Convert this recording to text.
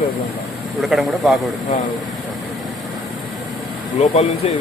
ఉడకడం కూడా బాగా ఉడుకుతుంది. లోపల నుంచి.